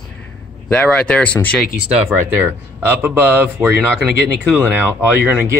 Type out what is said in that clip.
That right there is some shaky stuff right there. Up above where you're not going to get any coolant out, all you're going to get